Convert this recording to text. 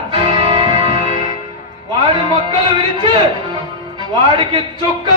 వాడి మొక్కలు విరిచి వాడికి చుక్క.